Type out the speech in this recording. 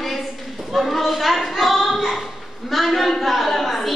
Vamos a votar con mano alzada.